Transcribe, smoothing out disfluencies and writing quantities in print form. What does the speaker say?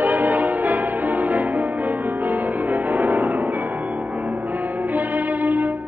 (no speech)